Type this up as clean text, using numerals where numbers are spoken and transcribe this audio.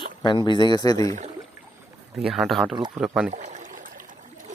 Pant ভিজে গেছে এদিকে, এদিকে হাঁটুর উপরে পানি।